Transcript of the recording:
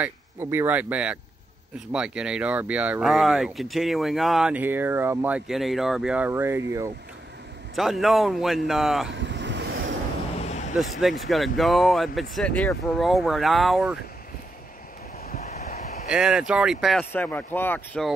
We'll be right back. This is Mike N8RBI Radio. All right, continuing on here, Mike N8RBI Radio. It's unknown when this thing's gonna go. I've been sitting here for over an hour, and it's already past 7 o'clock, so.